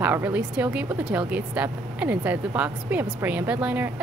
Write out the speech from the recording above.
Power release tailgate with a tailgate step, and inside the box we have a spray and bedliner.